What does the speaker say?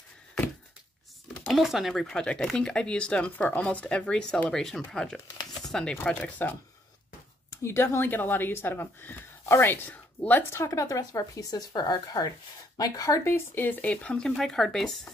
Almost on every project. I think I've used them for almost every Sale-A-Bration project, Sunday project, so you definitely get a lot of use out of them. All right, let's talk about the rest of our pieces for our card. My card base is a pumpkin pie card base.